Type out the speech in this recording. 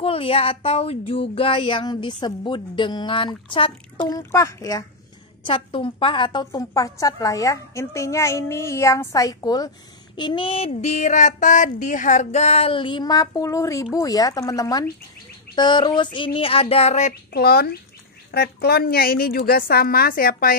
Ya, atau juga yang disebut dengan cat tumpah ya. Cat tumpah atau tumpah cat lah ya. Intinya ini yang Saikul. Ini dirata di harga 50.000 ya teman-teman. Terus ini ada red clone. Red clone-nya ini juga sama, siapa